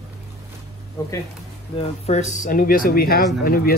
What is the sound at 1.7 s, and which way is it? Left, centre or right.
Speech, left.